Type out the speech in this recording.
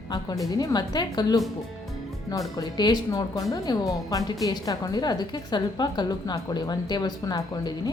ಹಾಕ್ಕೊಂಡಿದ್ದೀನಿ. ಮತ್ತು ಕಲ್ಲುಪ್ಪು ನೋಡ್ಕೊಳ್ಳಿ, ಟೇಸ್ಟ್ ನೋಡಿಕೊಂಡು ನೀವು ಕ್ವಾಂಟಿಟಿ ಎಷ್ಟು ಹಾಕ್ಕೊಂಡಿರೋ ಅದಕ್ಕೆ ಸ್ವಲ್ಪ ಕಲ್ಲುಪ್ಪನ್ನ ಹಾಕ್ಕೊಳ್ಳಿ. 1 ಟೇಬಲ್ ಸ್ಪೂನ್ ಹಾಕ್ಕೊಂಡಿದ್ದೀನಿ.